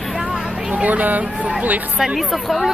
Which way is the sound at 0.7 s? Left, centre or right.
Right.